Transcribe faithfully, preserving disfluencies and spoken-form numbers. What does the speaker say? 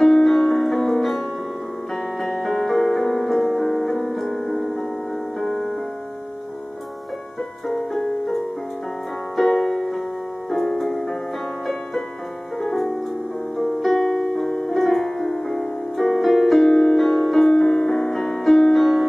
(no speech)